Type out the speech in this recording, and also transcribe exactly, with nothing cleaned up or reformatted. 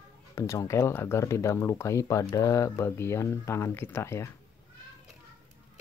Pencongkel agar tidak melukai pada bagian tangan kita ya.